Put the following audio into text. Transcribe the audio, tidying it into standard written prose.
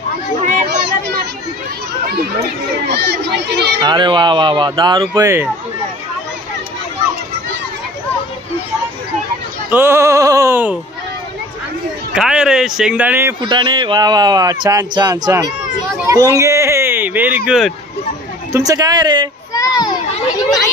अरे वा वा वा, 10 रुपये. ओ काय रे, शेंगदाणे, फुटाणे, वा वा वा, छान छान छान. पोंगे, व्हेरी गुड. तुमचं काय रे?